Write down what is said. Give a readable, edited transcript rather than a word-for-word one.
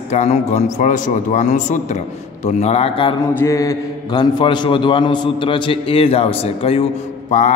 સિક્કાનું ઘનફળ શોધવાનું સૂત્ર. તો નળાકારનું જે ઘનફળ શોધવાનું સૂત્ર છે એ જ આવશે. કયું?